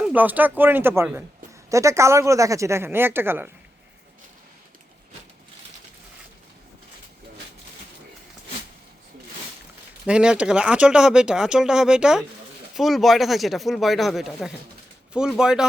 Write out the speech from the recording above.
ব্লাউজটা করে নিতে পারবেন। তো এটা কালারগুলো দেখাচ্ছি, দেখেন এই একটা কালার, দেখেন এই একটা কালার। আঁচলটা হবে এটা, আঁচলটা হবে এটা, ফুল বয়টা থাকছে এটা, ফুল বয়টা হবে এটা, দেখেন ফুল বয়টা।